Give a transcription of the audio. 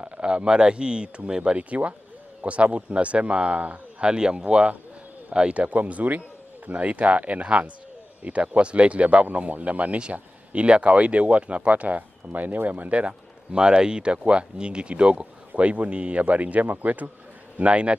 Mara hii tumebarikiwa kwa sababu tunasema hali ya mvua itakuwa mzuri, tunaita enhanced, itakuwa slightly above normal. Inamaanisha ile ya kawaida huwa tunapata maeneo ya Mandera, mara hii itakuwa nyingi kidogo. Kwa hivyo ni habari njema kwetu na ina.